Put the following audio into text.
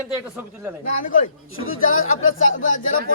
একটা ছবি তুলে। না, আমি কই শুধু যারা আপনার যারা।